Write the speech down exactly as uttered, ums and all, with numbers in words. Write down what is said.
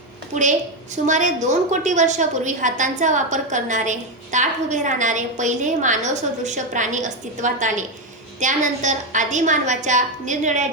पुढे सुमारे दोन कोटी वर्षापूर्वी हातांचा वापर करणारे, ताठ उभे राहणारे पहिले मानवसदृश प्राणी अस्तित्वात आले. त्यानंतर आदिमानवाच्या निरनिराळ्या.